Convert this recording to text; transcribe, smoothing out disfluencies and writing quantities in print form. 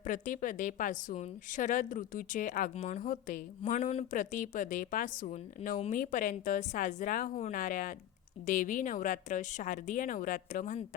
प्रतिपदेपासून शरद ऋतूचे आगमन होते, म्हणून प्रतिपदेपासून नवमीपर्यंत साजरा होणाऱ्या देवी नवरात्र शारदीय नवरात्र म्हणतात.